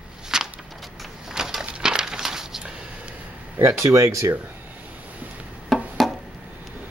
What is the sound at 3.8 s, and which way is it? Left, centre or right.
Speech, right.